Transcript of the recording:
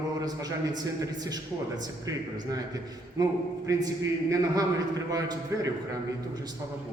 Торгово-розважальний центр, і це шкода, це прикро, знаєте. Ну, в принципі, не ногами відкривають двері в храмі, і то вже слава Богу.